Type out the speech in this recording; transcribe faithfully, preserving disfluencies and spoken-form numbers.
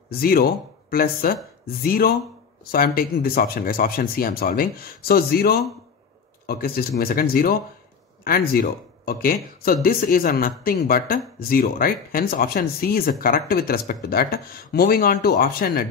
zero plus zero. So I'm taking this option, guys, option C I'm solving. So zero, okay, so just give me a second, zero and zero. Okay, so this is a nothing but zero, right? Hence option C is correct with respect to that. Moving on to option